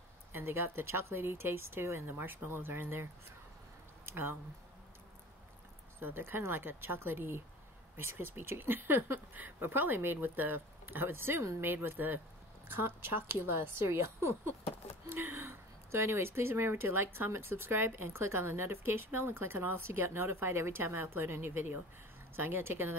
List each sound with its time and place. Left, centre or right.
0.3 s speech: right
5.9 s a woman's voice: right